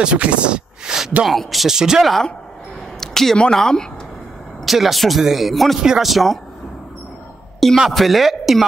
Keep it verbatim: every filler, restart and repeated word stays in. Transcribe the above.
Jésus-Christ. Donc, c'est ce Dieu-là qui est mon âme, qui est la source de mon inspiration. Il m'a appelé, il m'a